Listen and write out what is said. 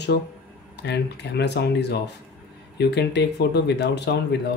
Show and camera sound is off. You can take photo without sound, without.